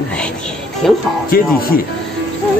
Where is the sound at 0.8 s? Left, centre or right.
Centre.